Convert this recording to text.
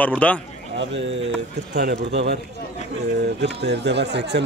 Var burada? Abi 40 tane burada var. 40 da evde var. 80.